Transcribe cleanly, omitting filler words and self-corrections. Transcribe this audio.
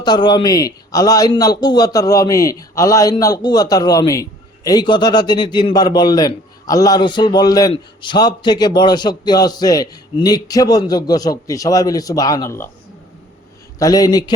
রমি, আলা ইন্নাল কুওয়াতার রমি, আলা ইন্নাল কুওয়াতার রমি। এই কথাটা তিনি তিনবার বললেন। আল্লাহ রসুল বললেন, সব থেকে বড় শক্তি হচ্ছে নিক্ষেপণযোগ্য শক্তি। সবাই বলি সুবহানাল্লাহ। তাহলে এই নিক্ষেপ।